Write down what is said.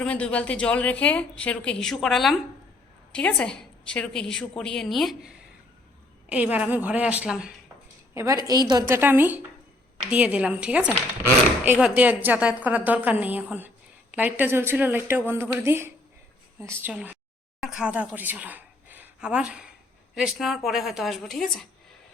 রুমে দুই বালতি জল রেখে শেরুকে হিসু করালাম, ঠিক আছে? শেরুকে হিসু করিয়ে নিয়ে এইবার আমি ঘরে আসলাম। এবার এই দরজাটা আমি দিয়ে দিলাম, ঠিক আছে? এই ঘর দিয়ে যাতায়াত করার দরকার নেই এখন। লাইটটা জ্বলছিল, লাইটটাও বন্ধ করে দিই। ব্যাস চলো, আর খাওয়া দাওয়া করি, চলো। আবার রেস্ট নেওয়ার পরে হয়তো আসবো, ঠিক আছে?